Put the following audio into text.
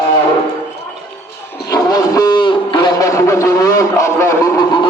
আর সমস্ত গ্রামবাসীর কাছে অনুরোধ, আমরা।